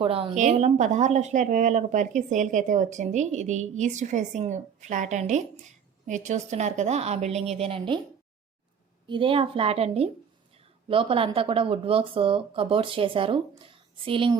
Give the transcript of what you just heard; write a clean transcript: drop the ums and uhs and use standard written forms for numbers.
కూడా ఉంది. కేవలం 16,20,000 రూపాయలకి సేల్కి అయితే వచ్చింది. ఇది east facing flat అండి. మీరు చూస్తున్నారు కదా, ఆ బిల్డింగ్ ఇదేనండి. ఇదే ఆ ఫ్లాట్ అండి. లోపల అంతా కూడా wood works, cupboards చేశారు. సీలింగ్.